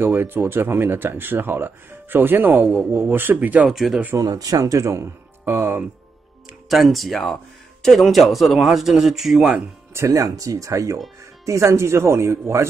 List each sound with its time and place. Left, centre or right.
0.0 s speech: right
3.6 s speech: centre
4.2 s speech: right
6.7 s speech: centre
9.9 s speech: right